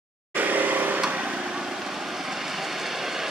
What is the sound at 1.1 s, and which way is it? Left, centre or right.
Vehicle, right.